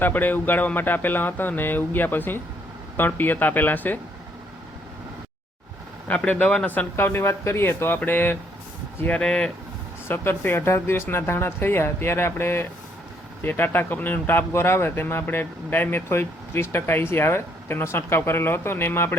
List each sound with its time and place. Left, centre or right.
0.0 s speech: left
6.1 s speech: centre
9.0 s speech: centre
10.1 s speech: left